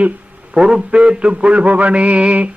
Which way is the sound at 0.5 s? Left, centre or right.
Right.